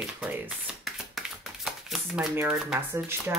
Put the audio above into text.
Please. This is my mirrored message deck.